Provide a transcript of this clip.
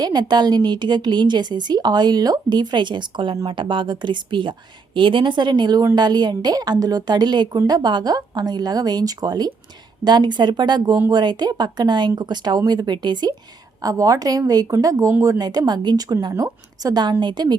నెత్తాలని నీట్గా క్లీన్ చేసేసి ఆయిల్లో డీప్ ఫ్రై చేసుకోవాలన్నమాట, బాగా క్రిస్పీగా. ఏదైనా సరే నిలువ ఉండాలి అంటే అందులో తడి లేకుండా బాగా మనం ఇలాగా వేయించుకోవాలి. దానికి సరిపడా గోంగూర అయితే పక్కన ఇంకొక స్టవ్ మీద పెట్టేసి ఆ వాటర్ ఏం వేయకుండా గోంగూరను అయితే మగ్గించుకున్నాను. సో దాన్ని అయితే.